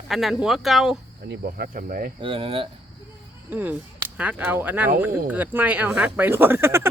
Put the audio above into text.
อันนั้นหัวเก่า อันนี้บอกฮักทำไหน เออ นั่นแหละ หักเอา อันนั้นมันเกิดใหม่ เอาหักไปโลด